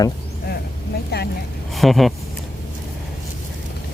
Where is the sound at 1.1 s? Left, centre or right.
Left.